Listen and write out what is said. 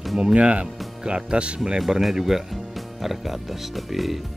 Umumnya ke atas, melebarnya juga arah ke atas, tapi